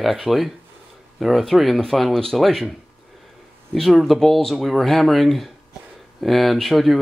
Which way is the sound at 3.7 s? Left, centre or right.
Centre.